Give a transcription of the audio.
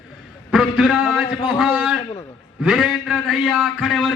Prithviraj मोहाळ, Virendra Dahiya आखाड्यावर.